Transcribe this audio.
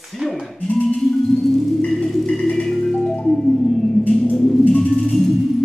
Beziehungen.